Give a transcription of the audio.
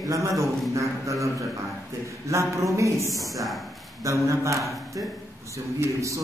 La Madonna dall'altra parte, la promessa da una parte, possiamo dire il